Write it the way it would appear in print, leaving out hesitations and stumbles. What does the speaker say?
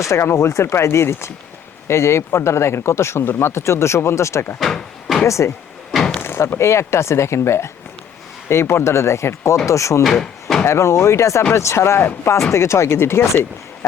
টাকা আমরা wholesale price দিয়ে দিচ্ছি। এই যে এই পর্দাটা দেখেন কত সুন্দর, মাত্র 1450 টাকা, ঠিক আছে। তারপর এই একটা আছে দেখেন ভাইয়া, এই পর্দাটা দেখেন কত সুন্দর, এবং ওইটা আছে আপনার ছাড়া 5 থেকে 6 কেজি, ঠিক আছে।